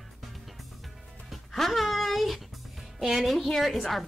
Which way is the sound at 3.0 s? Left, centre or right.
Centre.